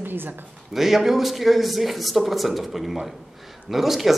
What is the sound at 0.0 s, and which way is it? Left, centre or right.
Speech, right.